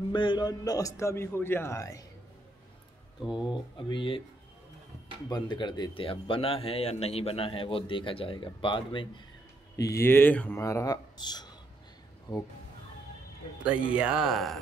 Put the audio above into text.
मेरा नाश्ता भी हो जाए। तो अभी ये बंद कर देते हैं, अब बना है या नहीं बना है वो देखा जाएगा बाद में। ये हमारा हो तैयार।